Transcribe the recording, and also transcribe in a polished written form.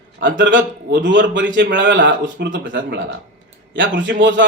अंतर्गत वधूवर परिचय मेळाव्याला उत्स्फूर्त प्रतिसाद मिळाला. या कृषी महोत्सवा.